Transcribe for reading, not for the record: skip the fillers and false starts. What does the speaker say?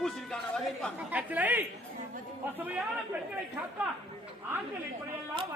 பூசணிக்கான வதைப்பாங்க. கச்சிலை பசுமையான பெண்களை காத்தா ஆண்கள் இப்படியெல்லாம்.